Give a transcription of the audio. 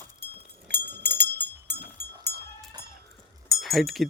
Height किती?